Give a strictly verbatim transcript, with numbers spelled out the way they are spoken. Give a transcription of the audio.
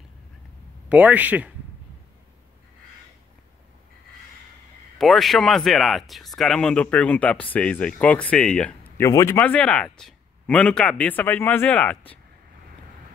Porsche. Porsche ou Maserati? Os caras mandou perguntar pra vocês aí. Qual que você ia? Eu vou de Maserati. Mano Cabeça vai de Maserati.